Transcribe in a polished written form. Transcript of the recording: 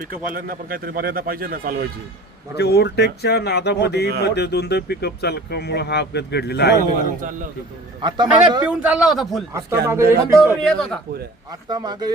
पिकअपवाल्यांना पण काहीतरी मर्यादा पाहिजे ना चालवायची. म्हणजे ओव्हरटेकच्या नादामध्ये मध्ये दोनदा पिकअप चालकामुळे हा अपघात घडलेला आहे. आता नाही, पिऊन चालला होता फुल. आता मागे एक मुंबईवरून येत होता. आता मागे.